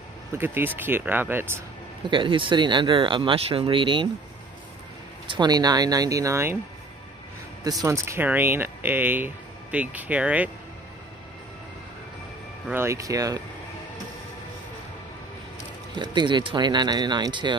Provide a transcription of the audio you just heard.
Look at these cute rabbits. Look at, he's sitting under a mushroom reading. $29.99. This one's carrying a big carrot. Really cute. I think it's $29.99 too.